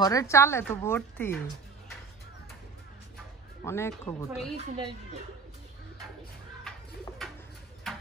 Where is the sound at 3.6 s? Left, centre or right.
Centre.